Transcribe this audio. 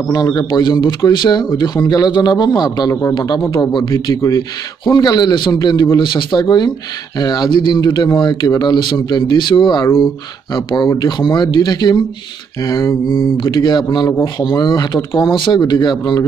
আপোনালোকে প্ৰয়োজন বোধ কৰিছে, অতি সোনকালে জনাব। মই আপোনালোকৰ মতামতৰ ওপৰত ভিত্তি কৰি সোনকালে লেচন প্লেন দিবলৈ চেষ্টা কৰিম। আজিৰ দিনটোতে মই কেইবাটাও লেচন প্লেন দিছোঁ আৰু পৰৱৰ্তী সময়ত দি থাকিম। গতিকে আপোনালোকৰ সময়ো হাতত কম আছে, গতিকে আপোনালোকে।